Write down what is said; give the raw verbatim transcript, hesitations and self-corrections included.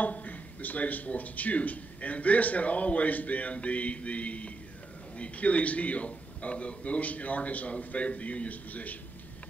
The state is forced to choose. And this had always been the, the, uh, the Achilles heel of the, those in Arkansas who favored the Union's position.